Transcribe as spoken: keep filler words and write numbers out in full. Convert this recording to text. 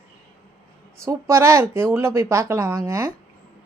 சூப்பராக இருக்குது. உள்ளே போய் பார்க்கலாம் வாங்க.